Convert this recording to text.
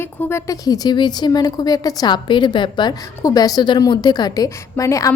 খুব একটা খিচিবিচি, মানে খুবই একটা চাপের ব্যাপার, খুব ব্যস্ততার মধ্যে কাটে। মানে।